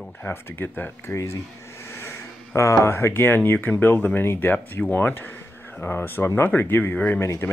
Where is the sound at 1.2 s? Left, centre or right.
Left.